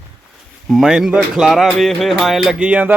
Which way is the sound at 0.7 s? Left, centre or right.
Centre.